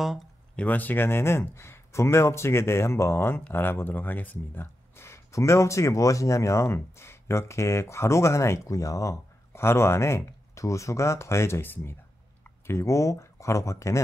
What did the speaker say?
이번 시간에는 분배법칙에 대해 한번 알아보도록 하겠습니다. 분배법칙이 무엇이냐면 이렇게 괄호가 하나 있고요. 괄호 안에 두 수가 더해져 있습니다. 그리고 괄호 밖에는